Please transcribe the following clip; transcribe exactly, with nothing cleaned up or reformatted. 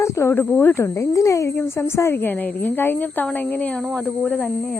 കിണറിലോട്ട് പോയിട്ടുണ്ട്. എന്തിനായിരിക്കും? സംസാരിക്കാനായിരിക്കും. കഴിഞ്ഞ തവണ എങ്ങനെയാണോ അതുപോലെ തന്നെ.